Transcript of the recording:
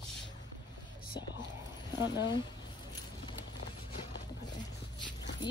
So, I don't know. Okay.